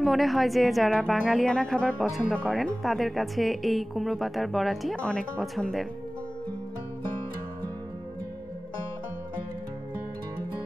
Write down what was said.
মনে হয় যে যারা বাঙালিয়ানা খাবার পছন্দ করেন তাদের কাছে এই কুমড়ো পাতার বড়াটি অনেক পছন্দের।